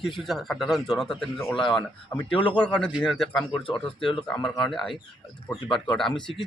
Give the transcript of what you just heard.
দেখিছোঁ যে সাধাৰণ জনতা তেনেদৰে ওলাই অহা নাই। আমি তেওঁলোকৰ কাৰণে দিনে ৰাতিয়ে কাম কৰিছোঁ, অথচ তেওঁলোকে আমাৰ কাৰণে আহি প্ৰতিবাদ কৰা নাই। আমি চিকিৎসা।